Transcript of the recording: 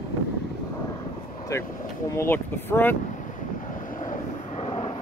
Take one more look at the front.